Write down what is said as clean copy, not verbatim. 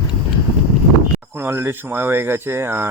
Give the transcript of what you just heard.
এখন অলরেডি সময় হয়ে গেছে।